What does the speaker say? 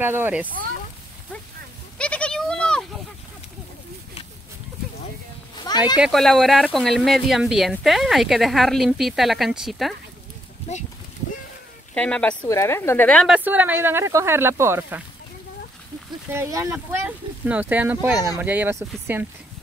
Colaboradores. ¡Se te cayó uno! Hay que colaborar con el medio ambiente. Hay que dejar limpita la canchita. Que hay más basura, ¿ves? Donde vean basura me ayudan a recogerla, porfa. Pero ya no puedo. No, usted ya no puede, mi amor, ya lleva suficiente.